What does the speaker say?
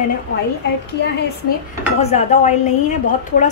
मैंने oil add किया है इसमें, बहुत ज़्यादा ऑयल नहीं है, बहुत थोड़ा।